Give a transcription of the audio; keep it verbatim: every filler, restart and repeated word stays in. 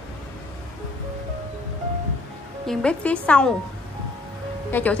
Gian bếp phía sau. Gia chủ.